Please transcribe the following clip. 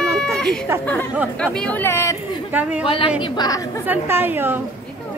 Kami ulit. Walang Kami ulit. iba. Saan tayo? Dito.